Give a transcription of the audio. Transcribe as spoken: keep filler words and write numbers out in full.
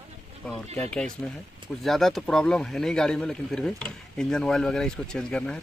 और क्या क्या इसमें है। कुछ ज़्यादा तो प्रॉब्लम है नहीं गाड़ी में, लेकिन फिर भी इंजन ऑयल वगैरह इसको चेंज करना है।